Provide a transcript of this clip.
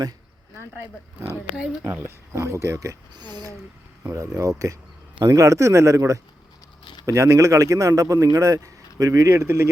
ആണല്ലേ? ആ, okay okay okay. ആ, നിങ്ങൾ അടുത്ത് നിന്ന് എല്ലാവരും കൂടെ. അപ്പം ഞാൻ നിങ്ങൾ കളിക്കുന്ന കണ്ടപ്പോൾ നിങ്ങളുടെ ഒരു വീഡിയോ എടുത്തില്ലെങ്കിൽ.